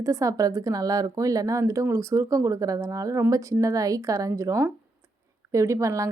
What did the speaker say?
எடுத்து சாப்பிட்றதுக்கு நல்லாயிருக்கும். இல்லைன்னா வந்துட்டு உங்களுக்கு சுருக்கம் கொடுக்குறதுனால ரொம்ப சின்னதாகி கரைஞ்சிரும். இப்போ எப்படி பண்ணலாம்?